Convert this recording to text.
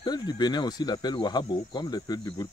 Peuls du Bénin aussi l'appellent Wahabo, comme les Peuls du Burkina.